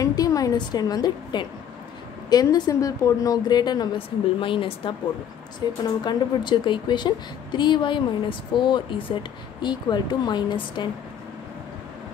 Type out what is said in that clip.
20 minus 10 வந்து 10. எந்த simple போடணும்? Greater number simple minus தான் போடணும். ஸோ இப்போ நம்ம கண்டுபிடிச்சிருக்க equation 3y minus 4z equal to minus 10.